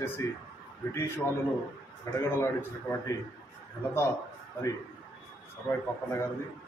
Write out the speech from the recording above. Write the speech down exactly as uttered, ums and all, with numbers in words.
చేసి బ్రిటిష్ వాళ్ళను గడగడలాడించినటువంటి ఘనత మరి సర్వాయి పాపన్న గారిది.